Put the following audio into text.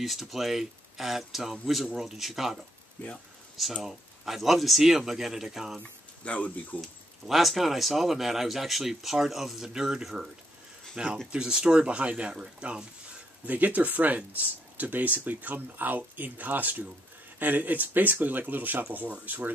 Used to play at Wizard World in Chicago. Yeah. So I'd love to see them again at a con. That would be cool. The last con I saw them at, I was actually part of the Nerd Herd. Now, there's a story behind that, Rick. They get their friends to basically come out in costume, and it's basically like a Little Shop of Horrors, where